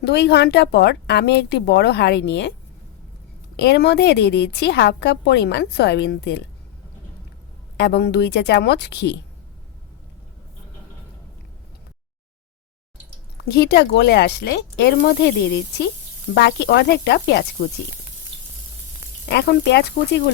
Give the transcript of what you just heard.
2 ঘন্টা পর আমি একটি বড় হাঁড়ি নিয়ে এর মধ্যে দিয়ে দিচ্ছি হাফ কাপ পরিমাণ সয়াবিন তেল এবং 2 চা চামচ ঘি। ঘিটা গলে আসলে এর মধ্যে দিয়ে দিচ্ছি বাকি অর্ধেকটা পেঁয়াজ কুচি। এখন পেঁয়াজ কুচিগুলো